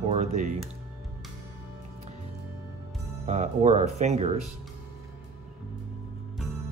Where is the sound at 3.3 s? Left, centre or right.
Right.